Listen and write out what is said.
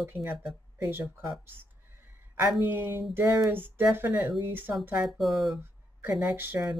Looking at the Page of Cups. I mean, there is definitely some type of connection.